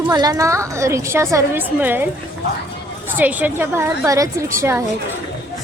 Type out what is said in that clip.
मला ना रिक्षा सर्व्हिस मिळेल. स्टेशनच्या बाहेर बरेच रिक्षा आहेत.